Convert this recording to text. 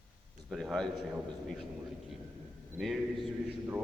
Зберігаючи його в безгрішному житті. Милістю і щедротою.